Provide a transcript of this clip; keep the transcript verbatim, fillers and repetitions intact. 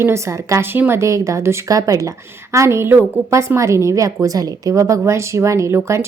नुसार काशीमध्ये एकदा दुष्काळ पडला आणि लोक उपासमारीने व्याकुळ झाले. तेव्हा भगवान शिवाने लोकांच्या.